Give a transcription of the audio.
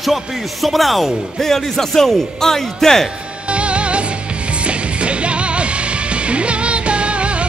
Shopping Sobral. Realização iTech.